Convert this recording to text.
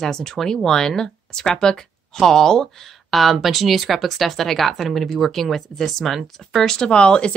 2021 scrapbook haul. Bunch of new scrapbook stuff that I got that I'm going to be working with this month. First of all is